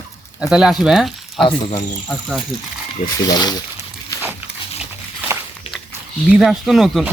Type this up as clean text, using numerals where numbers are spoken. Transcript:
তাহলে আসি ভাই, হ্যাঁ? আসি। আচ্ছা, জানলাম। আচ্ছা, আসি। বেশি ভালো। বিরাজ তো নতুন।